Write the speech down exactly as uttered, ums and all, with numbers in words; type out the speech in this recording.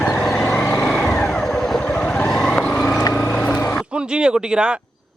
Spoon ஜீனியை கொட்டிக்கிறேன்.